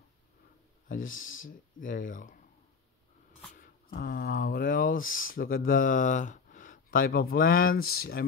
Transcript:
There you go. What else? Look at the type of lens. I